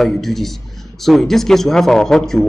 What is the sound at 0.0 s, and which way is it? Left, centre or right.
A man's voice, centre.